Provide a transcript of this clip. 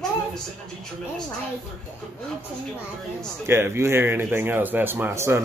Yeah, if you hear anything else, that's my son.